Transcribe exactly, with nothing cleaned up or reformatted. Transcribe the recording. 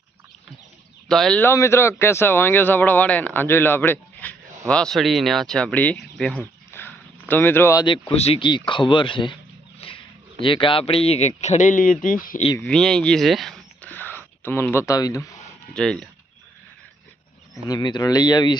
તો હેલો મિત્રો, કેસા વાંગે છે આપણા વાડે? આ જોઈ લો, આપણે વાસળી ને આ છે આપણી ભેહું. તો મિત્રો, આજે ખુશી કી ખબર છે જે કે આપણી ખડેલી હતી એ વિયાઈ ગઈ છે. તો મને બતાવી દઉં, જોઈ લો. અને મિત્રો, લઈ આવી.